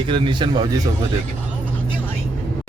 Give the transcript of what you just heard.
इकडे निशान भाऊजी सोबत आहेत.